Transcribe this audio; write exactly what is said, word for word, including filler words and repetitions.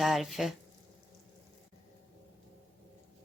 Tarifi.